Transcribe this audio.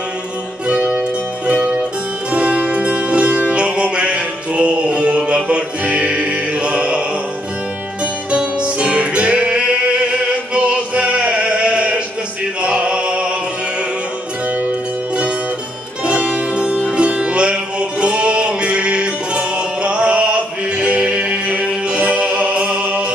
No momento da partida, segredos desta cidade levo comigo para a vida.